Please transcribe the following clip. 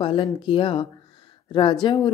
पालन किया। राजा और।